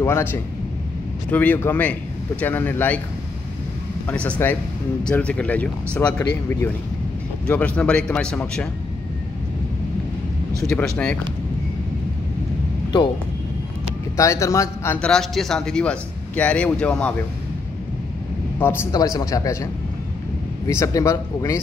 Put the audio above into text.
જોવાના છે. જો વિડીયો ગમે તો ચેનલને લાઇક અને સબસ્ક્રાઈબ જરૂરથી કરી લેજો. શરૂઆત કરીએ વિડીયોની. જો પ્રશ્ન નંબર 1 તમારી સમક્ષ છે. શું છે પ્રશ્ન 1? તો કે તાજેતરમાં જ આંતરરાષ્ટ્રીય શાંતિ દિવસ ક્યારે ઉજવવામાં આવ્યો? ઓપ્શન તમારી સમક્ષ આપ્યા છે: 20 સપ્ટેમ્બર, 19.